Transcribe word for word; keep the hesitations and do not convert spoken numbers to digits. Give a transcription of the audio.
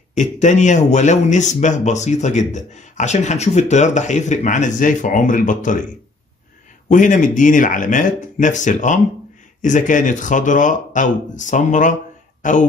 التانية ولو نسبة بسيطة جدا، عشان هنشوف التيار ده هيفرق معانا إزاي في عمر البطارية. وهنا مديني العلامات نفس الأمر، إذا كانت خضراء أو سمراء أو.